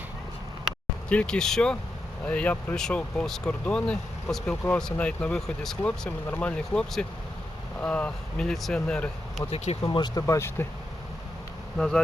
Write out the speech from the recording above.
Тільки що я пройшов повз кордони, поспілкувався навіть на виході з хлопцями, нормальні хлопці, міліціонери, от яких ви можете бачити на.